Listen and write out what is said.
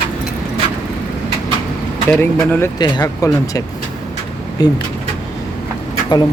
त्या रिंग बनवले ते ह्या कॉलमचे आहेत, बीम कॉलम.